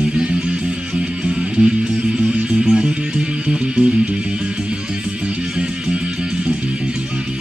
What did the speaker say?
(no speech)